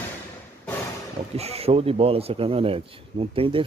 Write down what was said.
Olha que show de bola essa caminhonete. Não tem defeito.